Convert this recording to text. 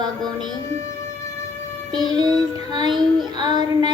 গগনে, তিল ঠাঁই আর।